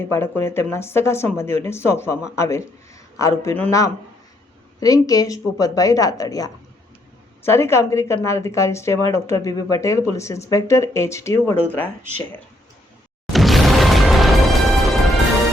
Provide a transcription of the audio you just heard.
બાળકોને તેમના સગા સંબંધીઓને સોંપવામાં આવેલ. આરોપીનું નામ રિંકેશ ભૂપતભાઈ રાતડિયા. સારી કામગીરી કરનાર અધિકારી શ્રીમાં doctor BB Patel, police inspector, HTU, Vadodara શહેર.